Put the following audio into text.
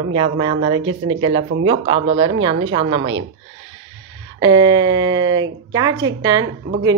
Yazmayanlara kesinlikle lafım yok. Ablalarım yanlış anlamayın. Gerçekten bugün